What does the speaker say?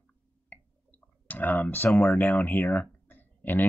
Somewhere down here. And